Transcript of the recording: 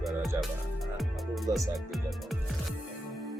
Acaba? Ha, burada saklayacak onlar.